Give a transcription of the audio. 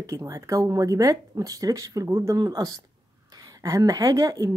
وهتكوم واجبات، ما تشتركش في الجروب ده من الأصل. اهم حاجة ان.